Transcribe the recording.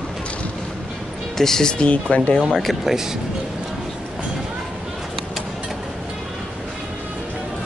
This is the Glendale Marketplace.